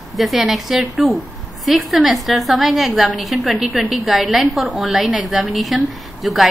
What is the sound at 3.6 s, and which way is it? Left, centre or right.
Speech, centre.